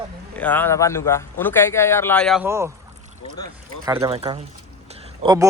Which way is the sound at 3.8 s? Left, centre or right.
Centre.